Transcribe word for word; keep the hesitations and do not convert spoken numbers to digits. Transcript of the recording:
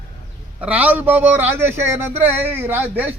ರಾಹುಲ್ ಬಾಬು ಅವರ ಆದೇಶ ಏನಂದ್ರೆ, ಈ ರಾ ದೇಶ.